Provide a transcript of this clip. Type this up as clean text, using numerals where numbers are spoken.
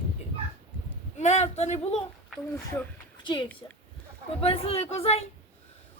Мене то не було, тому що вчився. Ми переселили козей.